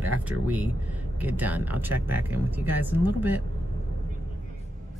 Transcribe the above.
After we get done, I'll check back in with you guys in a little bit.